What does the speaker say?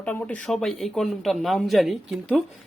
মোটামুটি সবাই এই কন্ডমটার নাম জানি, কিন্তু